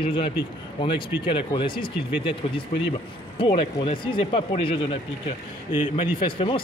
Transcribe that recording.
Jeux Olympiques. On a expliqué à la cour d'assises qu'il devait être disponible pour la cour d'assises et pas pour les Jeux Olympiques. Et manifestement,